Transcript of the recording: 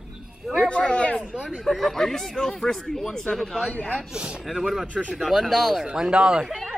Where were you? Are you still Frisky 179? And then what about Trisha? $1. $1.